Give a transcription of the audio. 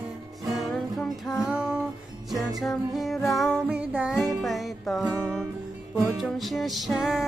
เธอของเขาจะทำให้เราไม่ได้ไปต่อ โปรดจงเชื่อฉัน